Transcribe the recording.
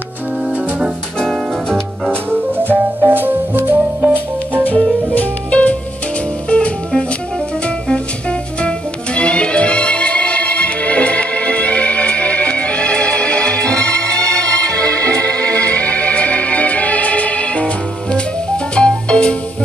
(no speech)